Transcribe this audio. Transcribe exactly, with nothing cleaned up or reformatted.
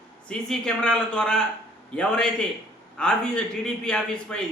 CC కెమెరాల ద్వారా ఎవరైతే ఆఫీస్ టీడీపీ ఆఫీస్పై.